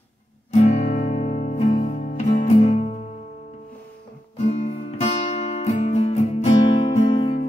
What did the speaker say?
(no speech)